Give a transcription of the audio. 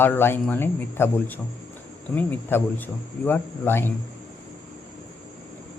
Are lying মানে মিথ্যা বলছো। তুমি মিথ্যা বলছো। You are lying.